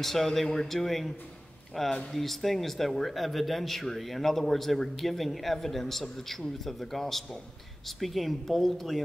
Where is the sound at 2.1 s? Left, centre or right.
Centre.